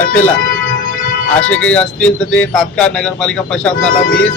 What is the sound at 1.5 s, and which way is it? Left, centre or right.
Speech, centre.